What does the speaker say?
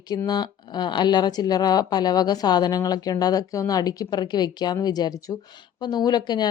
ക്കുന്ന അല്ലറ ചില്ലറ പലവക സാധനങ്ങളൊക്കെ ഉണ്ട്. അതൊക്കെ ഒന്ന് അടുക്കി പെറുക്കി വെക്കാമെന്ന് വിചാരിച്ചു. അപ്പോൾ നൂലൊക്കെ ഞാൻ.